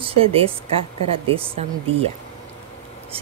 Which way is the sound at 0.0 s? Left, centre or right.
Right.